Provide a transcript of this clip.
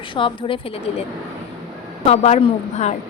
সব ধরে ফেলে দিলেন। সবার মুখ ভার।